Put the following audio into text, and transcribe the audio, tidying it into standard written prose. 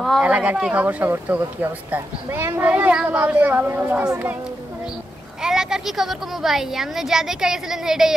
এলাকার কি খবর সবর, তো কি অবস্থা? এলাকার কি খবর কমু ভাই, আপনি যা দেখা গেছিলেন সেটাই।